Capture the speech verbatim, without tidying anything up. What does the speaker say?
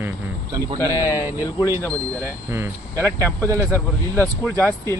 ಹ್ಞೂ ಹ್ಞೂ ಈ ಕಡೆ ನಿಲ್ಗುಳಿಯಿಂದ ಬಂದಿದ್ದಾರೆ. ಹ್ಞೂ ಎಲ್ಲ ಟೆಂಪೋದಲ್ಲೇ ಸರ್ ಬರೋದು. ಇಲ್ಲ, ಸ್ಕೂಲ್ ಜಾಸ್ತಿ.